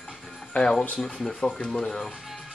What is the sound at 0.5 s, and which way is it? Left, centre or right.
Speech, left.